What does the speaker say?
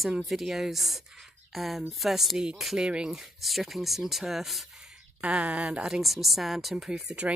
Some videos, firstly clearing, stripping some turf and adding some sand to improve the drainage.